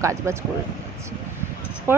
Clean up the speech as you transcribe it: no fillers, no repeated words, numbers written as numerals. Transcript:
কাজ বাজ করে নিয়েছি।